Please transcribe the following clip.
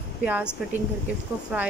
प्याज कटिंग करके उसको फ्राई।